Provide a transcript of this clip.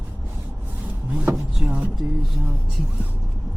मैं जाते जाते.